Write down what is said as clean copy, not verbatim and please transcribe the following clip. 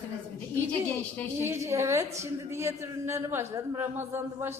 Bir de iyice gençleşeceksiniz. İyice, evet, şimdi diyet ürünleri başladım. Ramazan'da başladım.